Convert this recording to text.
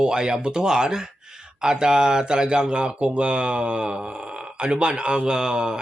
Ay botohan at talagang kung ano man ang